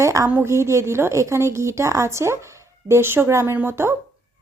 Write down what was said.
আম্মু ঘি দিয়ে দিল। এখানে ঘিটা আছে 150 গ্রামের মতো।